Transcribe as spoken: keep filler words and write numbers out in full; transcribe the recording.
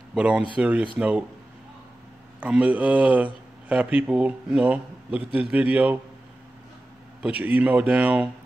But on a serious note, I'm gonna uh, have people, you know, look at this video, put your email down.